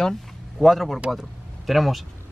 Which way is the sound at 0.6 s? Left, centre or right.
Centre.